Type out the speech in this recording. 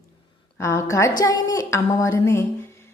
ఆ కాత్యాయని అమ్మవారిని.